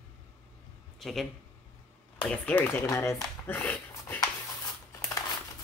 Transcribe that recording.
Chicken. Like a scary chicken, that is.